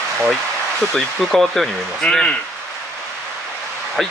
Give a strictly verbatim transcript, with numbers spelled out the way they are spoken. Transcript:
はい、ちょっと一風変わったように見えますね。うん。はい。